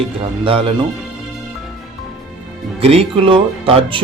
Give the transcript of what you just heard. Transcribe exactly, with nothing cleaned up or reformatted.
గ్రంథాలను గ్రీకులో తర్జు.